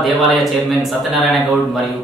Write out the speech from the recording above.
దేవాలయ చైర్మన్ సత్యనారాయణ గౌడ్ మరియు